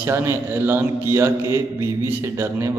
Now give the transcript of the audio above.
ने ऐलान किया कि बीवी से डरने।